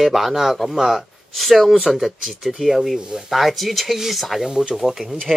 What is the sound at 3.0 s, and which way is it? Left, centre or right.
Speech, right.